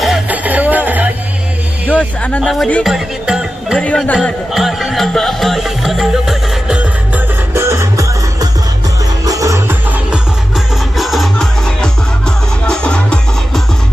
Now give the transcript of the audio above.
सर्व जोश आनंदामध्ये घरी घेऊन जाणार.